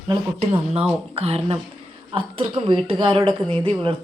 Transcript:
നിങ്ങൾ കുട്ടി നന്നാവും. കാരണം അത്രക്കും വീട്ടുകാരോടൊക്കെ നീതി പുലർത്തും.